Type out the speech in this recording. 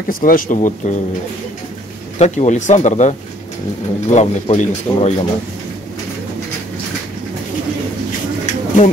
И сказать, что вот, как его, Александр, да, главный по Ленинскому району. Ну,